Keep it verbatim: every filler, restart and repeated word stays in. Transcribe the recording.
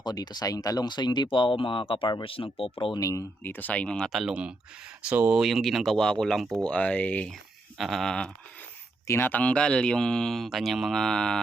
Ako dito sa aking talong. So hindi po ako, mga ka-farmers, nagpo-pruning dito sa aking mga talong. So yung ginagawa ko lang po ay uh, tinatanggal yung kanyang mga